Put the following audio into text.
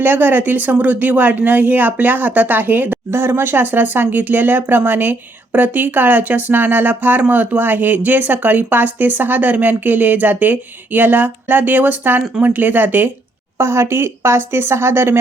आपल्या घरातील समृद्धी वाढणं हे आपल्या हातात आहे. धर्मशास्त्रात सांगितलेल्याप्रमाणे प्रतिकाळाच्या स्नानाला फार महत्त्व आहे, जे सकाळी 5 ते 6 दरम्यान केले जाते. याला देवस्थान म्हटले जाते. पहाटे 5 ते 6 दरम्यान.